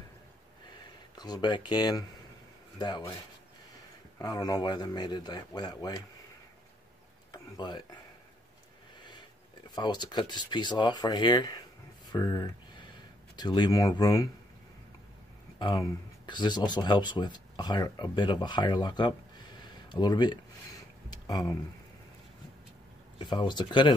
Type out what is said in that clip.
Comes back in that way. I don't know why they made it that way, but if I was to cut this piece off right here to leave more room, because this also helps with a bit of a higher lockup, a little bit. If I was to cut it